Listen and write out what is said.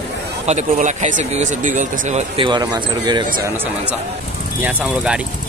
फतेपुरवाला खाइसकेको छ दुई गोल, त्यसै त्यही भएर मान्छेहरू गइरहेको छ, हेर्न सक्नुहुन्छ। यहाँ छ हाम्रो गाडी।